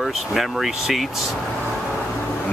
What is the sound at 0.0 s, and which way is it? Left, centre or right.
Speech, centre.